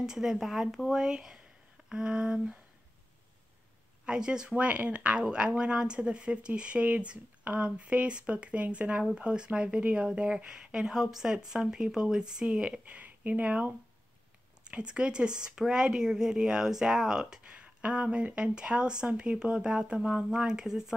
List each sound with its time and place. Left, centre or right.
0.0 s speech: centre
4.0 s speech: centre
14.6 s speech: centre
17.4 s speech: right; by 20.9 s centre